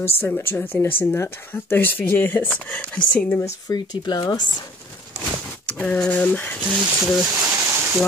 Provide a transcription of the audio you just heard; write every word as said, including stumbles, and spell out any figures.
There was so much earthiness in that. I've had those for years. I've seen them as fruity blasts. Um, down to the